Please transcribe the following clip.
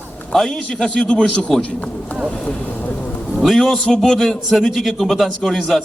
А інші хай собі думають, що хочуть. Легіон Свободи – це не тільки комбатантська організація.